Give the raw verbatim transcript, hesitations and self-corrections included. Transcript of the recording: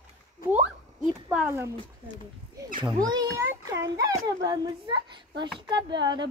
Bu ip bağlamışları. Tamam. Buraya kendi arabamızı başka bir araba.